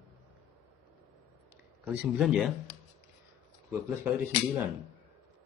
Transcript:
Kali 9 ya. 12 kali 9.